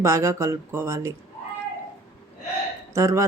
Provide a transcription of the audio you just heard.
బాగా కలుపుకోవాలి. తర్వాత.